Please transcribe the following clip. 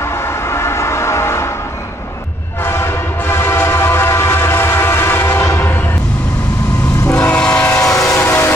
(no speech)